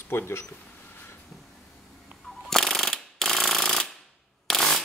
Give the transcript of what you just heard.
Поддержкой.